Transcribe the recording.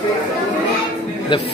The